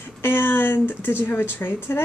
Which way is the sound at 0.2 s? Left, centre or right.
Left.